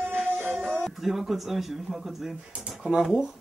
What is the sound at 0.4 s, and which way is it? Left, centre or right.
Music, right.